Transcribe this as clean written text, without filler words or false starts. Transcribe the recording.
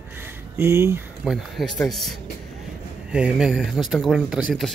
Y bueno, esta es, nos están cobrando 300.